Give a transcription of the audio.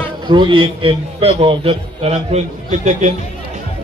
Throw in in favor of Jalang, throw in taken.